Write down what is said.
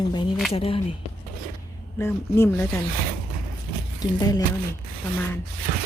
แบบนี้ก็จะได้นี่ เริ่มนิ่มแล้วจ้ะนี่ กินได้แล้วนี่ ประมาณ